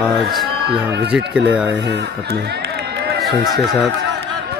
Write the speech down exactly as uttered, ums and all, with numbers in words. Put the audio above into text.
आज यहाँ विजिट के लिए आए हैं अपने फ्रेंड्स के साथ।